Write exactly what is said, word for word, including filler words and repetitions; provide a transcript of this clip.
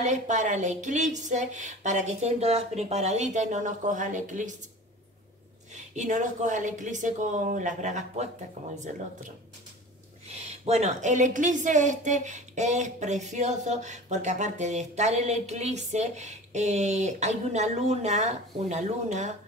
Para el eclipse, para que estén todas preparaditas y no nos coja el eclipse. Y no nos coja el eclipse con las bragas puestas, como dice el otro. Bueno, el eclipse este es precioso porque aparte de estar el eclipse, eh, hay una luna, una luna.